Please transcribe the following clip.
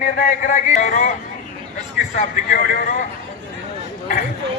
ನಿರ್ಣಾಯಕರಾಗಿ ಅವರು ದಸ್ಕೀರ್ ಸಾಬ್ ದಿಗ್ಗೇವಾಡಿ ಅವರು.